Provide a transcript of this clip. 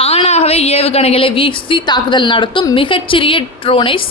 தானாகவே ஏவுகணைகளை வீசி தாக்குதல் நடத்தும் மிகச்சிறிய ட்ரோனை.